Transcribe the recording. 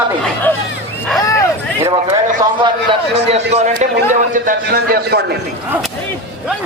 మీరు ఒకవేళ సోమవారం దర్శనం చేసుకోవాలంటే ముందే వచ్చి దర్శనం చేసుకోండి.